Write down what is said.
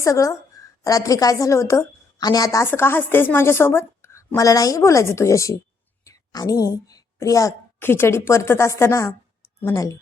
सगळं? रात्री काय झालं होतं आणि आता असं का हसतेस माझ्यासोबत? मला नाही बोलायचं तुझ्याशी. आणि प्रिया खिचडी परतत असताना म्हणाली.